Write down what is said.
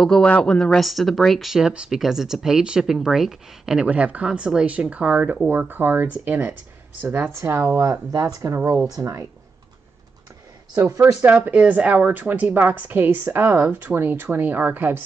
Go out when the rest of the break ships because it's a paid shipping break, and it would have consolation card or cards in it. So that's how that's going to roll tonight. So first up is our 20-box case of 2020 Archive.